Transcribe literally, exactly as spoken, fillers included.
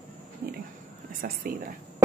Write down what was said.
Miren, esa sidra.